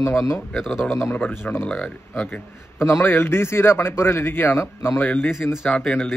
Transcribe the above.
വന്നു, എത്രത്തോളം നമ്മൾ പഠിച്ചിട്ടുണ്ടെന്നുള്ള കാര്യം. ഓക്കെ, ഇപ്പം നമ്മൾ LDCയുടെ പണിപ്പുരയിൽ ഇരിക്കുകയാണ്. നമ്മൾ LDC ഇന്ന് സ്റ്റാർട്ട് ചെയ്യണം.